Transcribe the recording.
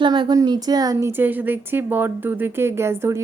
এখন নিচে, আর নিচে এসে দেখছি বর দুদিকে গ্যাস ধরিয়ে।